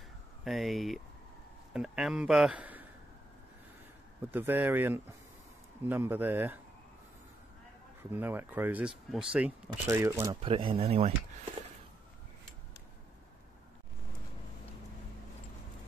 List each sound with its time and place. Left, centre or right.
0.4 s a man's voice: centre
4.3 s speech: centre
8.1 s speech: centre
10.4 s speech: right